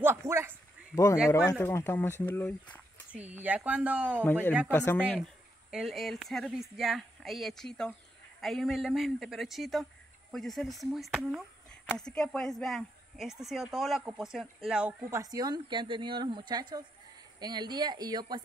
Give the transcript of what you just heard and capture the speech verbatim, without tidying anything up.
Guapuras. Vos no grabaste cuando estábamos haciendo el hoyo. Sí, ya cuando, pues ya cuando esté el, el service ya ahí hechito, ahí humildemente, pero hechito, pues yo se los muestro, ¿no? Así que pues vean, esta ha sido toda la ocupación, la ocupación que han tenido los muchachos en el día, y yo pues